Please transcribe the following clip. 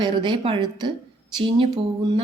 വെറുതെ പഴുത്ത് ചീഞ്ഞു പോകുന്ന.